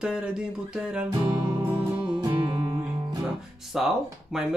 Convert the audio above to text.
Putere din puterea Lui. Da? Sau mai